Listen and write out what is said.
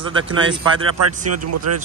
Daqui na Spider, a parte de cima de motor.